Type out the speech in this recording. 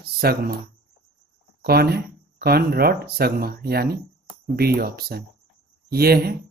संगमा। कौन है? कॉनराड संगमा, यानी बी ऑप्शन। ये है।